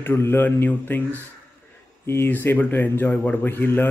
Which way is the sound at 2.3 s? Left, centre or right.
Left.